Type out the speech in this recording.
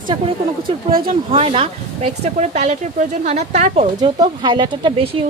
Extra করে কোনো কিছুর প্রয়োজন হয় না বা এক্সট্রা করে প্যালেটের প্রয়োজন হয় না। তারপরও যেহেতু হাইলাইটারটা বেশি।